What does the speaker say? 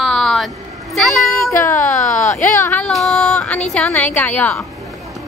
这个悠悠，Hello，啊，你想要哪一个哟？